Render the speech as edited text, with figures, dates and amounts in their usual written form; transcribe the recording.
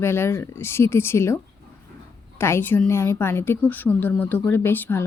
বেলার শীতে ছিল, তাই জন্যে আমি পানিতে খুব সুন্দর মতো করে বেশ ভালো।